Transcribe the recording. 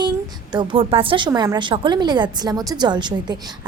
তো ভোর 5টার সময় আমরা সকলে মিলে যাচ্ছিলাম হচ্ছে জল সইতে।